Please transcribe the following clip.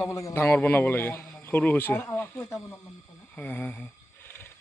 ডাঙৰ বনাব লাগে, সৰু হৈছে। আৰু আকৌ এটা বনাম আমি। হয়।